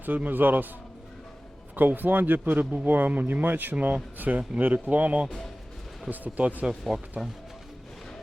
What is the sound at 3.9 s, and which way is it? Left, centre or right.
Speech, right.